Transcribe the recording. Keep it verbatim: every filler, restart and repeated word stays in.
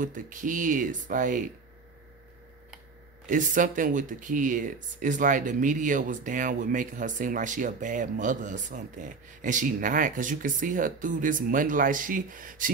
With the kids, like, it's something with the kids. It's like the media was down with making her seem like she a bad mother or something. And she not, because you can see her through this money. Like, she, she.